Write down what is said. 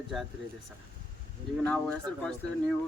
ಜಾತ್ರೆ ಇದೆ ಸರ್. ಈಗ ನಾವು ಹೆಸರು ಕಳಿಸ್ತೀವಿ, ನೀವು.